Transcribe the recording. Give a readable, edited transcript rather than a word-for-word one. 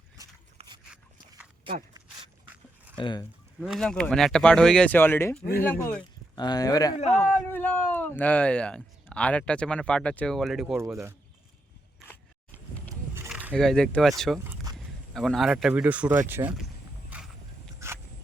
হ্যাঁ। মানে একটা পার্ট হয়ে গেছে অলরেডি। এবারে আর একটা আছে, মানে পার্ট আছে অলরেডি করবো। দাঁড়া। এই দেখতে পাচ্ছ, এখন আর একটা ভিডিও শুরু হচ্ছে।